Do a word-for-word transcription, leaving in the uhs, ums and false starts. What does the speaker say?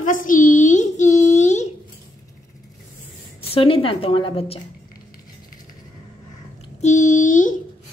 बस ई ई सोने दांतों वाला बच्चा। ई।